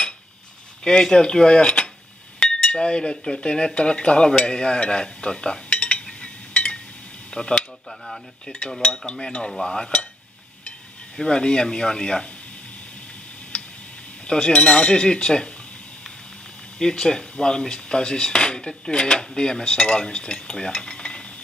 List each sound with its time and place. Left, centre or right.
0.8 s speech: centre
8.7 s speech: centre
11.1 s speech: centre
13.5 s tick: left
14.2 s speech: centre
16.7 s speech: centre